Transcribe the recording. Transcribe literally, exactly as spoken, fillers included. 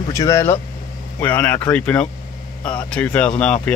Temperature there, look, we are now creeping up at two thousand R P